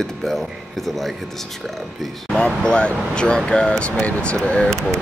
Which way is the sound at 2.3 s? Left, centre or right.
Centre.